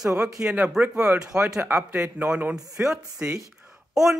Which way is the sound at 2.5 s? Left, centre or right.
Centre.